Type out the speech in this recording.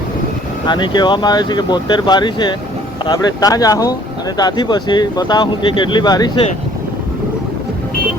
આની કહેવામાં આવે છે કે 72 બારી છે. તો આપણે ત્યાં જ આવું અને ત્યાંથી પછી બતાવું કે કેટલી બારી છે.